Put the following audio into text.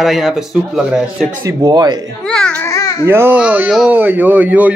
यहाँ पे सूप लग रहा है, सेक्सी बॉय। यो यो यो यो।